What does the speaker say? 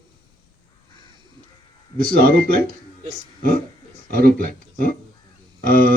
This is RO plant? Yes. RO plant.